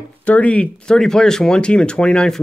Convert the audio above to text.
30 players from one team and 29 from